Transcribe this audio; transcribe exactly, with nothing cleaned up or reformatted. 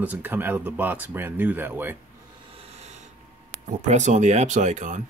Doesn't come out of the box brand new that way. We'll press on the apps icon.